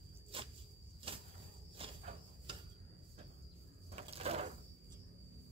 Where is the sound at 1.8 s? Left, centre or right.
Right.